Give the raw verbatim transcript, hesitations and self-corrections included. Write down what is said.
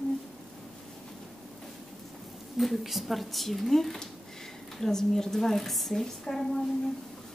Брюки спортивные, размер два икс эль с карманами.